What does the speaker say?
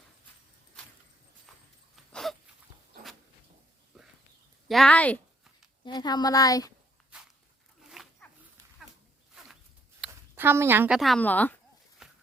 ยาย ยายทำอะไร ทำอย่างกระทำเหรอ?